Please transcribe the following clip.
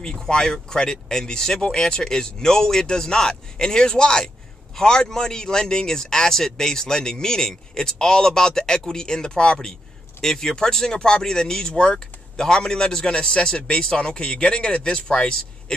Require credit? And the simple answer is no, it does not. And here's why. Hard money lending is asset-based lending, meaning it's all about the equity in the property. If you're purchasing a property that needs work, the hard money lender is going to assess it based on, okay, you're getting it at this price. If